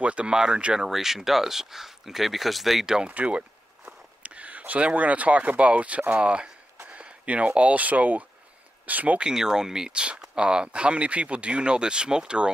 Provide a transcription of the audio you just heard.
What the modern generation does, okay, because they don't do it. So then we're going to talk about, also smoking your own meats. How many people do you know that smoke their own